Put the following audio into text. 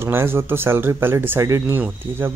Organise हो तो salary पहले डिसाइडेड नहीं होती है। जब।